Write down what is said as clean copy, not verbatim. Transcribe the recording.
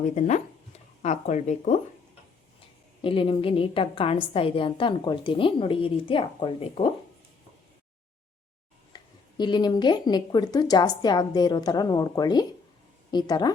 ಇದನ್ನು ಹಾಕ್ಕೊಳ್ಬೇಕು. ಇಲ್ಲಿ ನಿಮಗೆ ನೀಟಾಗಿ ಕಾಣಿಸ್ತಾ ಇದೆ ಅಂತ ಅಂದ್ಕೊಳ್ತೀನಿ. ನೋಡಿ, ಈ ರೀತಿ ಹಾಕ್ಕೊಳ್ಬೇಕು. ಇಲ್ಲಿ ನಿಮಗೆ ನೆಕ್ ವಿಡ್ತು ಜಾಸ್ತಿ ಆಗದೆ ಇರೋ ಥರ ನೋಡ್ಕೊಳ್ಳಿ ಈ ಥರ.